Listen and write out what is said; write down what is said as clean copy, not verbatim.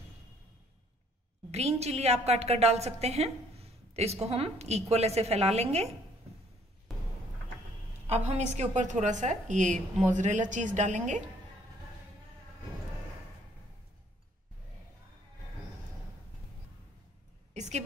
Green chilli आप काट कर डाल सकते हैं। तो इसको हम इक्वल ऐसे फैला लेंगे। अब हम इसके ऊपर थोड़ा सा ये मोज़रेला चीज़ डालेंगे। इसके